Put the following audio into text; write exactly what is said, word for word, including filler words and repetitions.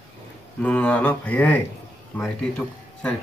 Nung ano phayai mai tui tuk.